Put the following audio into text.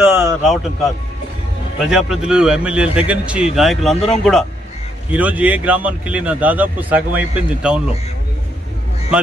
రావటం కాదు, ప్రజాప్రతినిధులు, ఎమ్మెల్యేల దగ్గర నుంచి నాయకులు అందరం కూడా ఈరోజు ఏ గ్రామానికి వెళ్ళినా దాదాపు సగం అయిపోయింది టౌన్లో. మరి.